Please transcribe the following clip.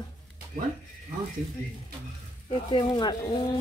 ¿Cuál? Ah, sí. Este es un